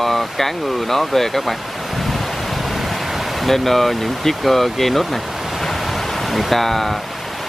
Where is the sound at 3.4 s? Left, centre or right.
Centre.